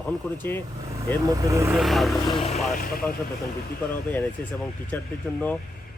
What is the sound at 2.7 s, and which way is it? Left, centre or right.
Speech, left.